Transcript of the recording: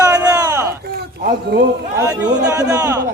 आज गृहराज्यमंत्री.